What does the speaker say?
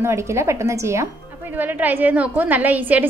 അടിക്കില്ല, പെട്ടെന്ന് ചെയ്യാം. അപ്പോൾ ഇതുപോലെ ട്രൈ ചെയ്ത് നോക്കൂ, നല്ല ഈസിയായിട്ട്.